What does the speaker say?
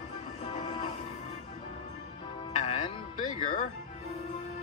And bigger.